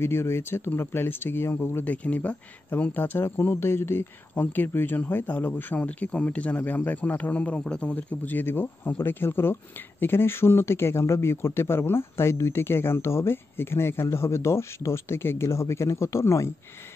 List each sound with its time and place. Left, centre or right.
0.0 s speech: left